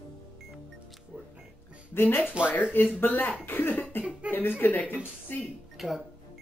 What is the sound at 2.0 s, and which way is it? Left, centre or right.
Speech, left.